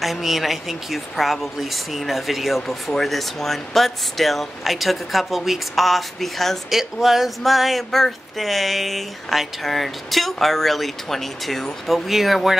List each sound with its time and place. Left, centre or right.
0.0 s speech: centre